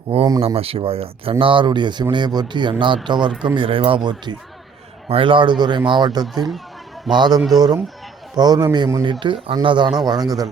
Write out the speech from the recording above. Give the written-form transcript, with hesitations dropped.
ஓம் நம சிவாயா. தென்னாருடைய சிவனையை போற்றி, எந்நாட்டவர்க்கும் இறைவா போற்றி. மயிலாடுதுறை மாவட்டத்தில் மாதந்தோறும் பௌர்ணமியை முன்னிட்டு அன்னதானம் வழங்குதல்.